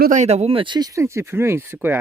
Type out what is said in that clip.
굴러다니다 보면 70cm 분명히 있을 거야.